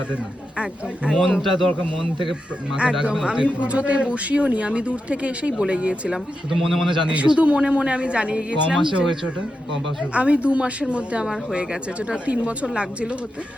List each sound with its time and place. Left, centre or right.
0.5 s speech: right
1.1 s a man's voice: centre
3.0 s speech: right
6.1 s a man's voice: centre
7.3 s speech: right
10.1 s speech: right